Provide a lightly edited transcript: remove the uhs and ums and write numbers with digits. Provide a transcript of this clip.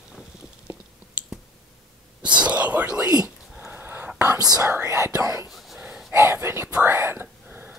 Slowly. I'm sorry I don't have any bread.